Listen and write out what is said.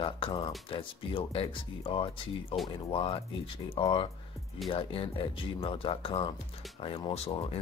That's boxertonyharvin@gmail.com. I am also on